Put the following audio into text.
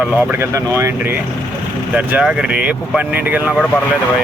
లోపలికి వెళ్తే no entry. దర్జాగా రేపు 12కి వెళ్ళినా కూడా పర్లేదు భయ్.